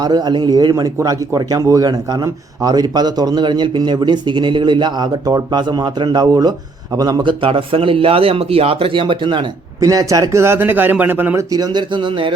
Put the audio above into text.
6 അല്ലെങ്കിൽ 7 മണിക്കൂറാക്കി കുറയ്ക്കാൻ പോവുകയാണ്. കാരണം ആറുവരിപ്പാത തുറന്നു കഴിഞ്ഞാൽ പിന്നെ എവിടെയും സിഗ്നലുകളില്ല, ആകെ ടോൾ പ്ലാസ മാത്രമേ ഉണ്ടാവുകയുള്ളൂ. അപ്പോൾ നമുക്ക് തടസ്സങ്ങളില്ലാതെ നമുക്ക് യാത്ര ചെയ്യാൻ പറ്റുന്നതാണ്. പിന്നെ ചരക്ക് ഗതാഗതത്തിന്റെ കാര്യം പറഞ്ഞപ്പോൾ നമ്മൾ തിരുവനന്തപുരത്ത് നിന്ന് നേരെ